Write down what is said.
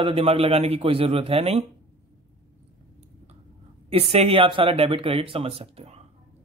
दिमाग लगाने की कोई जरूरत है नहीं, इससे ही आप सारा डेबिट क्रेडिट समझ सकते हो।